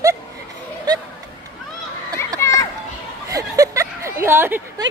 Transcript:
Rồi.